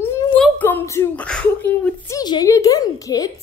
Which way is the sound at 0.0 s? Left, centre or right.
Centre.